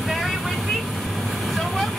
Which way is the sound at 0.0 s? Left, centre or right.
Centre.